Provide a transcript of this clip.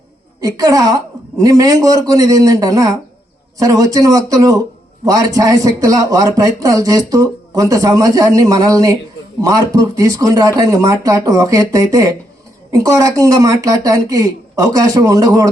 ఇక్కడ మేం కోరుకునేది ఏంటంటే అన్న, సరే వచ్చిన వక్తలు వారి ఛాయశక్తుల వారి ప్రయత్నాలు చేస్తూ కొంత సమాజాన్ని మనల్ని మార్పు తీసుకుని రావటానికి మాట్లాడటం ఒక ఎత్తు అయితే, ఇంకో రకంగా మాట్లాడటానికి అవకాశం ఉండకూడదు.